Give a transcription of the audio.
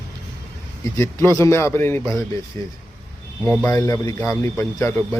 એ જેટલો સમય આપણે એની પાસે બેસીએ છીએ, મોબાઈલને બધી ગામની પંચાયતો બંધ.